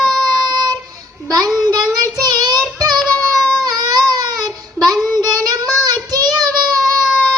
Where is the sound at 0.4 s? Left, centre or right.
Right.